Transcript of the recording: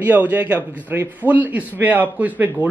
हो जाए कि आपको किस तरह ये फुल इसमें आपको इस पे गोल्ड।